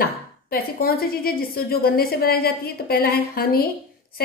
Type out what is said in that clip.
तो ऐसी कौन सी चीजें जिससे जो गन्ने से बनाई जाती है? तो पहला है हनी,